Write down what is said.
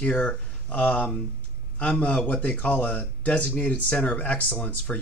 Here. I'm what they call a designated center of excellence for